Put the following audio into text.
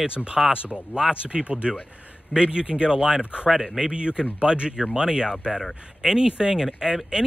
It's impossible. Lots of people do it. Maybe you can get a line of credit. Maybe you can budget your money out better. Anything and